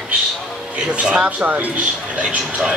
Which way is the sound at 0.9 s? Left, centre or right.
Right.